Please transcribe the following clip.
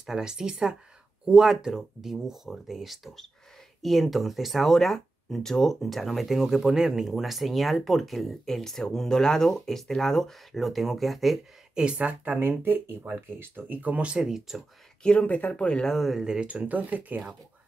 La sisa, 4 dibujos de estos. Y entonces ahora yo ya no me tengo que poner ninguna señal porque el segundo lado, este lado, lo tengo que hacer exactamente igual que esto. Y como os he dicho, quiero empezar por el lado del derecho. Entonces, ¿qué hago?